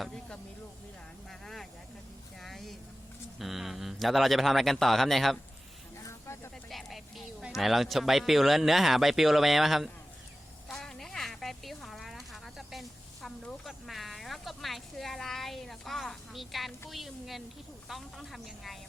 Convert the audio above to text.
นี่ก็มีลูกมีหลานมายายก็ดีใจ แล้วเราจะไปทำอะไรกันต่อครับเนี่ยครับ แล้วเราก็จะไปแจกใบปลิว ไหนลองชมใบปลิวแล้วเนื้อหาใบปลิวเราเป็นไงบ้างครับ ก็เนื้อหาใบปลิวของเรานะคะ ก็จะเป็นความรู้กฎหมายว่ากฎหมายคืออะไร แล้วก็มีการกู้ยืมเงินที่ถูกต้องต้องทำยังไง